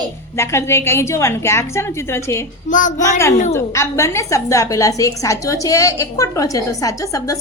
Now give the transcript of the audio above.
દાખલા તરીકે અહીં જોવાનું કે આ શાનું ચિત્ર છે? મગરનું. તો આ બંને શબ્દ આપેલા છે, એક સાચો છે, એક ખોટો છે. તો સાચો શબ્દ.